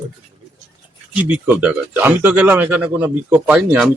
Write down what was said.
কি বিক্ষোভ দেখাচ্ছে? আমি তো গেলাম, এখানে কোনো বিক্ষোভ পাইনি আমি।